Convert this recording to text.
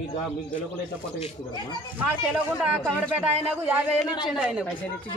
మీకు తెలియకుండా ఎట్లా పట్ట చేసుకుంటారమ్మా? మాకు తెలియకుండా కమరపేట ఆయనకు 50,000 ఇచ్చిండు ఆయనకు.